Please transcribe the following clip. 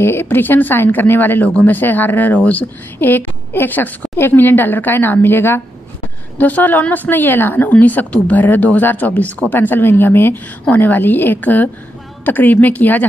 Petition sign करने वाले लोगों में से हर रोज़ एक शख्स को $1 मिलियन का इनाम मिलेगा। दोस्तों, एलोन मस्क ने यह ऐलान 19 अक्टूबर 2024 को पेंसिल्वेनिया में होने वाली एक तकरीब में किया।